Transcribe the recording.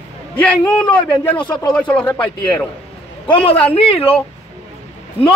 Bien uno y vendían nosotros dos y se los repartieron. Como Danilo no.